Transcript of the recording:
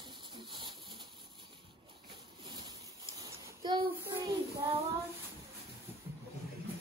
Go free, Bella.